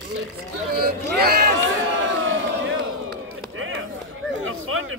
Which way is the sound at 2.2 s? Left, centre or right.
Right.